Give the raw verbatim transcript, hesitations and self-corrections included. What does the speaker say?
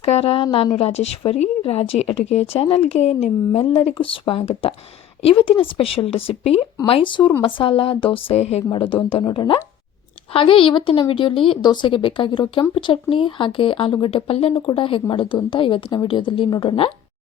ನಮಸ್ಕಾರ, ನಾನು ರಾಜೇಶ್ವರಿ, ರಾಜಿ ಅಡುಗೆ ಚಾನಲ್ಗೆ ನಿಮ್ಮೆಲ್ಲರಿಗೂ ಸ್ವಾಗತ. ಇವತ್ತಿನ ಸ್ಪೆಷಲ್ ರೆಸಿಪಿ ಮೈಸೂರು ಮಸಾಲ ದೋಸೆ ಹೇಗೆ ಮಾಡೋದು ಅಂತ ನೋಡೋಣ. ಹಾಗೆ ಇವತ್ತಿನ ವಿಡಿಯೋಲಿ ದೋಸೆಗೆ ಬೇಕಾಗಿರೋ ಕೆಂಪು ಚಟ್ನಿ ಹಾಗೆ ಆಲೂಗಡ್ಡೆ ಪಲ್ಯನೂ ಕೂಡ ಹೇಗೆ ಮಾಡೋದು ಅಂತ ಇವತ್ತಿನ ವಿಡಿಯೋದಲ್ಲಿ ನೋಡೋಣ.